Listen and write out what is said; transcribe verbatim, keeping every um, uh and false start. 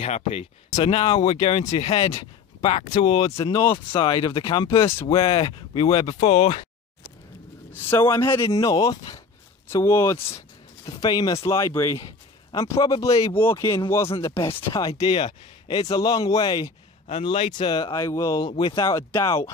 Happy. So now we're going to head back towards the north side of the campus where we were before. So I'm heading north towards the famous library, and probably walking wasn't the best idea. It's a long way, and later I will without a doubt.